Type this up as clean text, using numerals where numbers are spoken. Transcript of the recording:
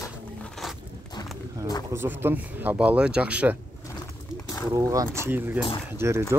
Кузовдун абалы жакшы, урулган, чийилген жери жок.